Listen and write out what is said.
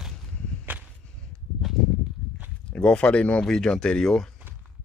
Igual eu falei no vídeo anterior.